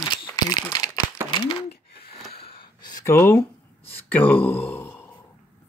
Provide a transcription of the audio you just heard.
Stupid thing. Skull. Skull.